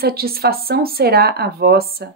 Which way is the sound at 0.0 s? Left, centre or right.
Right.